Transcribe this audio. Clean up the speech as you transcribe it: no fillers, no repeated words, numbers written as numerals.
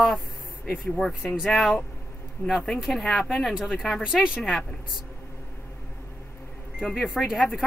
If you work things out, nothing can happen until the conversation happens. Don't be afraid to have the